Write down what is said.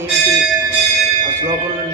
ఏమిటి, ఆ శ్లోకం నుండి.